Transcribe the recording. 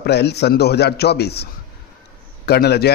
अप्रैल सन 2024 colonel Ajay.